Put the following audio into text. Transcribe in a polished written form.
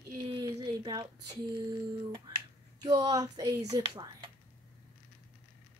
Is about to go off a zip line.